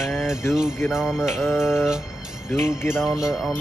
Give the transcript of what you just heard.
Dude get on the